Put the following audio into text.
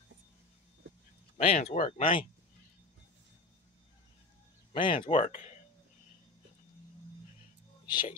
Man's work, man. Man's work. Shake.